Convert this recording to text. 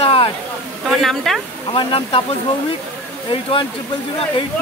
তোমার নামটা? আমার নাম তাপস ভৌমিক, 810008।